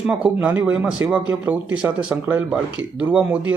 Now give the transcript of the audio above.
ખૂબ નાની વયમાં સેવાકીય પ્રવૃત્તિ સાથે સંકળાયેલ બાળકી દુર્વા મોદીએ.